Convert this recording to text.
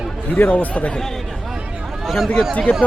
ভিড়ের অবস্থা দেখেন। এখান থেকে টিকিট।